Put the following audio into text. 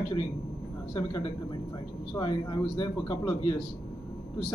Semiconductor manufacturing. So I was there for a couple of years to